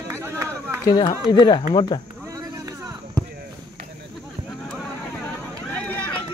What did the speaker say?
केने इधर हमरटा।